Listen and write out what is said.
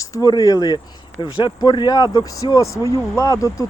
Створили, вже порядок, все, свою владу тут.